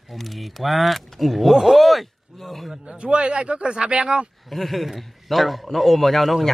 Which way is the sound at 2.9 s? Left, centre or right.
Right.